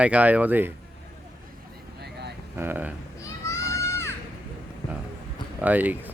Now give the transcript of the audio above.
ค่ายมาสิ ไปอีก.